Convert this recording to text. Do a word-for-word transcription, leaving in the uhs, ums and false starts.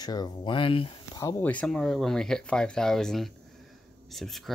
Sure of when, probably somewhere when we hit five thousand subscribers.